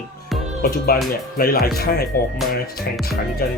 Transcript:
ปัจจุบันเนี่ยหลาย ๆ ค่ายออกมาแข่งขันกัน